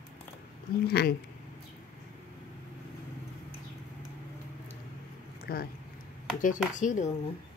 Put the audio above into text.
Miếng hành. Rồi mình cho chút xíu đường nữa.